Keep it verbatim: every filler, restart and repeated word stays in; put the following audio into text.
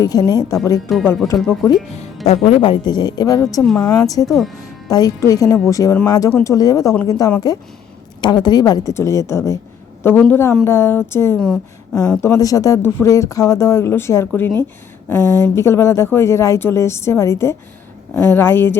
এখানে, তারপরে একটু গল্প টল্প করি, তারপরে বাড়িতে যাই। এবার হচ্ছে মা আছে তো, তাই একটু এখানে বসি। এবার মা যখন চলে যাবে তখন কিন্তু আমাকে তাড়াতাড়ি বাড়িতে চলে যেতে হবে। তো বন্ধুরা, আমরা হচ্ছে তোমাদের সাথে আর দুপুরের খাওয়া দাওয়া এগুলো শেয়ার করিনি। বিকেলবেলা দেখো এই যে রাই চলে এসছে বাড়িতে। রাই এই যে।